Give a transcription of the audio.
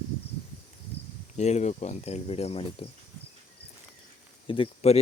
ಹೇಳಬೇಕು ಅಂತ ಹೇಳಿ ವಿಡಿಯೋ ಮಾಡಿದ್ದು. ಇದಕ್ಕೆ.